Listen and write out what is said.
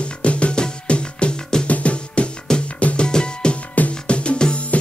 (no speech)